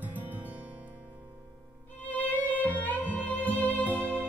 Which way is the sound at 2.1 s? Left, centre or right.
Left.